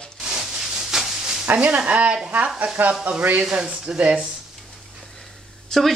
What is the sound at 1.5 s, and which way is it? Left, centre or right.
Speech, right.